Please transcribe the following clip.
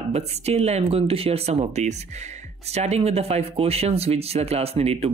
But still, I am going to share some of these. Starting with the 5 questions which the class needed to